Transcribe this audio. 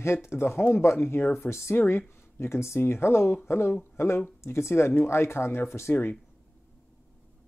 Hit the home button here for Siri. You can see hello, hello, hello. You can see that new icon there for Siri.